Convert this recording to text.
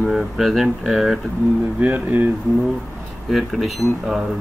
Present at where is no air condition or.